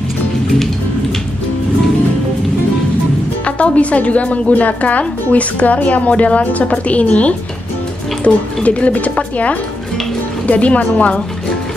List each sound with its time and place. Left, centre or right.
3.4 s speech: left
10.4 s speech: left